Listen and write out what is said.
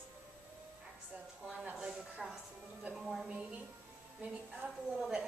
Exhale, pulling that leg across a little bit more maybe. Maybe up a little bit.